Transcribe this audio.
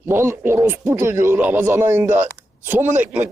Lan orospu çocuğu, Ramazan ayında somun ekmek.